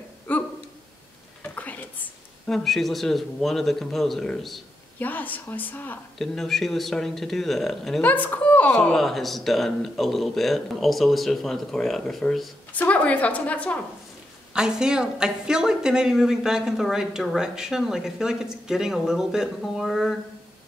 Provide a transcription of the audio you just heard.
Ooh, credits. Oh, she's listed as one of the composers. Yes, I saw. Didn't know she was starting to do that. I knew That's cool. Sora has done a little bit. I'm also listed as one of the choreographers. So what were your thoughts on that song? I feel like they may be moving back in the right direction. Like, I feel like it's getting a little bit more